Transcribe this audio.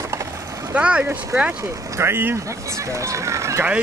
Stop, you're gonna scratch it. Game. Scratch it. Game.